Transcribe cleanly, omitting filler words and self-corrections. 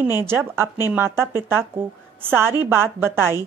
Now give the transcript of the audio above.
ने जब अपने माता पिता को सारी बात बताई।